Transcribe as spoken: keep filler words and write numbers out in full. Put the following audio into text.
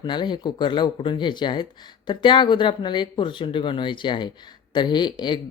आपल्याला हे कुकरला उकडून घ्यायचे आहेत. तर त्या अगोदर आपल्याला एक पुरचुंडी बनवायची आहे. तर हे एक.